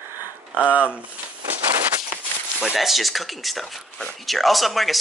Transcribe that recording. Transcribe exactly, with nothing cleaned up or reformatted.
Um, but that's just cooking stuff for the future. Also, I'm wearing a